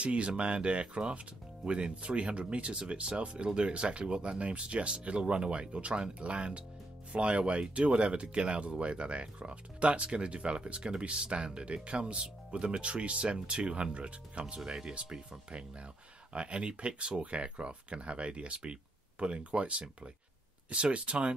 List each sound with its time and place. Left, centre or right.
0.0 s speech: right
14.7 s speech: centre